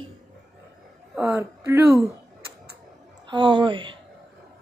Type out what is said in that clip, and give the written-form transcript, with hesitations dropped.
Or blue. Hi.